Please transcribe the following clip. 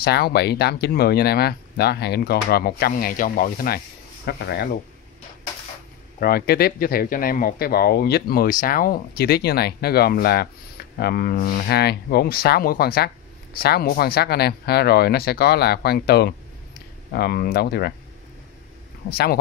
6, 7, 8, 9, 10 nha anh em ha. Đó, hàng Inco rồi 100 ngàn cho một bộ như thế này, rất là rẻ luôn. Rồi kế tiếp giới thiệu cho anh em một cái bộ vít 16 chi tiết như thế này, nó gồm là 2, 4, 6 mũi khoan sắt, 6 mũi khoan sắt anh em ha. Rồi nó sẽ có là khoan tường, đâu tiêu rồi, 6 mũi.